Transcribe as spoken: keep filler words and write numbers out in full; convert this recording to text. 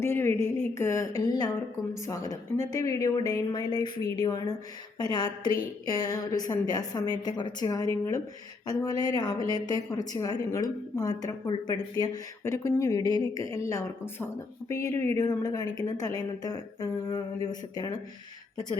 പുതിയൊരു വീഡിയോയിലേക്ക് എല്ലാവർക്കും സ്വാഗതം. ഇന്നത്തെ video day in my life video ആണ്. അപ്പോൾ രാത്രി ഒരു സന്ധ്യാസമയത്തെ കുറച്ച് കാര്യങ്ങളും അതുപോലെ രാവിലത്തെ കുറച്ച് കാര്യങ്ങളും മാത്രം ഉൾപ്പെടുത്തിയ ഒരു കുഞ്ഞു വീഡിയോയിലേക്ക് എല്ലാവർക്കും സ്വാഗതം. അപ്പോൾ ഈ ഒരു വീഡിയോ നമ്മൾ കാണിക്കുന്നത് തലേന്നത്തെ ദിവസത്തെയാണ്. അപ്പോൾ ചെറിയ